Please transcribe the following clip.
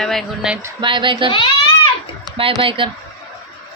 Bye bye, good night. Bye bye कर, bye bye कर.